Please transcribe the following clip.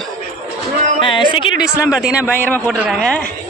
செக்யூரிட்டிஸ்லாம் பார்த்தீங்கன்னா பயங்கரமாக போட்டிருக்காங்க.